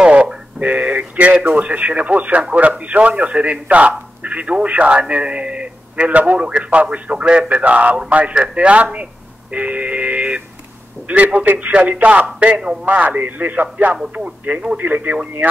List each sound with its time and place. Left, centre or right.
0.0 s a man's voice: centre
9.5 s a sound: right
11.1 s a man's voice: right